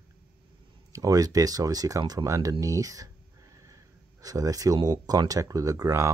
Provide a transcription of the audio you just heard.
Always best obviously come from underneath, so they feel more contact with the ground.